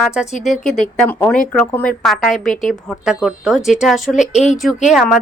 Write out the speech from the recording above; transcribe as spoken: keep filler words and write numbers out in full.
চাচিদেরকে দেখতাম অনেক রকমের পাটায় বেটে ভর্তা করতো, যেটা আসলে এই যুগে আমাদের।